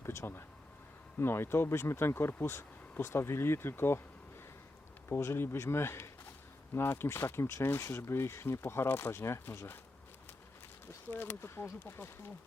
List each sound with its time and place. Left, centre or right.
0.0 s speech: left
5.0 s speech: left
11.1 s speech: left